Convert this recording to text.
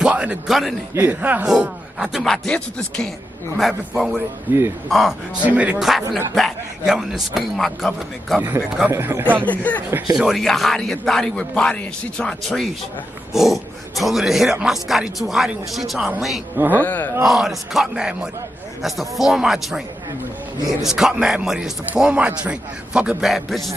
Button a gun in it. Yeah. Oh, I think I dance with this can. I'm having fun with it. Yeah. She made it clap in her back, yelling and screaming, my government, government, government. Wait. Shorty a hottie, a thotty with body, and she trying to trees. Ooh, told her to hit up my Scotty too hottie when she trying to lean. Uh-huh. Oh, this cup mad money. That's the form I drink. Yeah, this cup mad money. That's the form I drink. Fucking bad bitches.